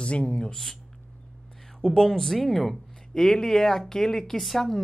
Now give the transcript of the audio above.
O bonzinho, ele é aquele que se